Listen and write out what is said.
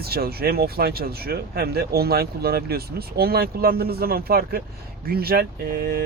Çalışıyor. Hem offline çalışıyor hem de online kullanabiliyorsunuz. Online kullandığınız zaman farkı güncel.